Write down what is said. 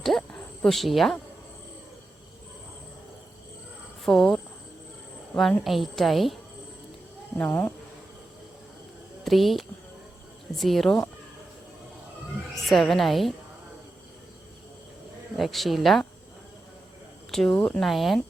Push ചെയ്യുക. 418 ആയി. No. 307 ആയി. രക്ഷയില്ല. 29.